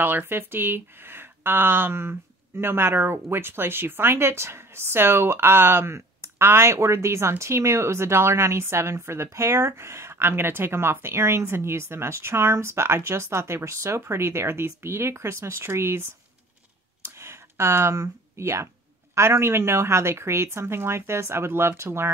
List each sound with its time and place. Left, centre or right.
0.0 s speech: right
17.2 s speech: right